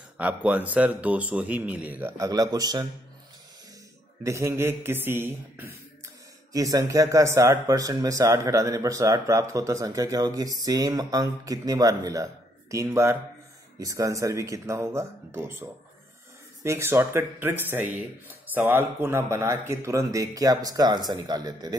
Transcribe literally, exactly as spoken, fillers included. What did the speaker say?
आपको आंसर दो सौ ही मिलेगा। अगला क्वेश्चन देखेंगे, किसी की संख्या का साठ परसेंट में साठ घटा देने पर साठ प्राप्त होता संख्या क्या होगी? सेम अंक कितने बार मिला? तीन बार। इसका आंसर भी कितना होगा? दो सौ। तो एक शॉर्टकट ट्रिक्स है ये, सवाल को ना बना के तुरंत देख के आप इसका आंसर निकाल लेते हैं।